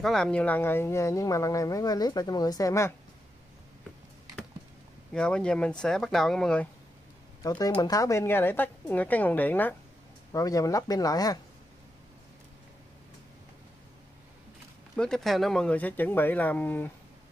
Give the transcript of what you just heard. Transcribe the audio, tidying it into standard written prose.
Có làm nhiều lần rồi nhưng mà lần này mới quay clip lại cho mọi người xem ha. Rồi bây giờ mình sẽ bắt đầu nha mọi người. Đầu tiên mình tháo pin ra để tắt cái nguồn điện đó. Rồi bây giờ mình lắp pin lại ha. Bước tiếp theo nữa mọi người sẽ chuẩn bị làm.